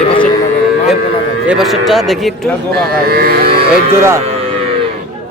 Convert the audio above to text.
এ পাশেরটা দেখি একটু। এই জোড়া।